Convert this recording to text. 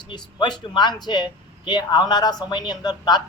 સ્પષ્ટ માંગ છે કે આવનારા સમયની અંદર.